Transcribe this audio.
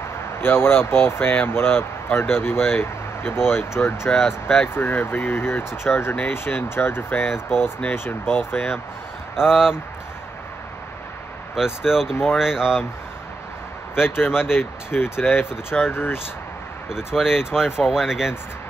Yo, what up, Bowl fam? What up, RWA? Your boy, Jordan Trask, back for another video here to Charger Nation, Charger fans, Bolts Nation, Bowl fam. But still, good morning. Victory Monday to today for the Chargers with a 28-24 win against